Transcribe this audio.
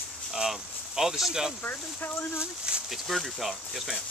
All this stuff. Bird repellent on it? It's bird repellent, yes ma'am.